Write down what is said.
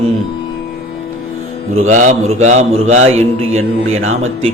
முருகா முருகா முருகா என்று என்னுடைய நாமத்தை